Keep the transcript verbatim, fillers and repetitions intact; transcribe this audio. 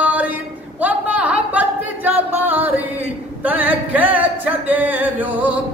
او محبت جا ماري تنهن کي ڇڏي ويو۔